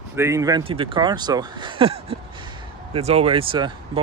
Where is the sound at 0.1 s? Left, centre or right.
Centre.